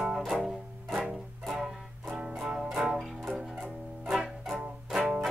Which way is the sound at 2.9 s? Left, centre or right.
Centre.